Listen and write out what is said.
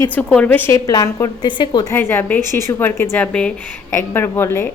কিছু করবে সে প্ল্যান করতেছে, কোথায় যাবে, শিশু পার্কে যাবে একবার বলে।